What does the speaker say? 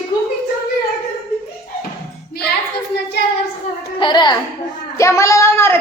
खूप विचार वेळा केला तिने. मी आजपासून 4 वर्ष झालं. खरं त्या मला लावणार.